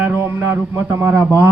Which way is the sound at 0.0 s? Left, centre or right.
Right.